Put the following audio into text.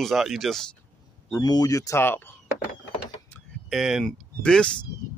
Out, you just remove your top, and this